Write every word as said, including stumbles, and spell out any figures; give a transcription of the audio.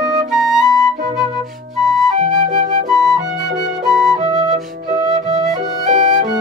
(no speech)